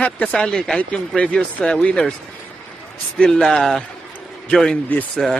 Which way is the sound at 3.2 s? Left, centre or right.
Centre.